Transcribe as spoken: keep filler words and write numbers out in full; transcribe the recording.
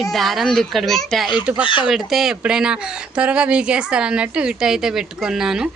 దారం ఇక్కడ పెట్టా, ఇటు పక్క పెడితే ఎప్పుడైనా త్వరగా బీకేస్తారు అన్నట్టు ఇటు అయితే పెట్టుకున్నాను.